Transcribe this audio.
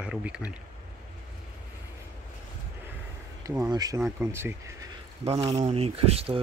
Hrubý kmeň. Tu mám ešte na konci banánónik 100.